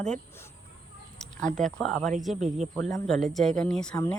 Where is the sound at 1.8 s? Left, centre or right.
Centre.